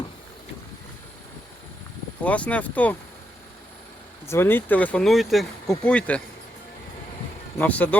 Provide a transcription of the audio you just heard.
Класне авто. Дзвоніть, телефонуйте, купуйте. На все добре.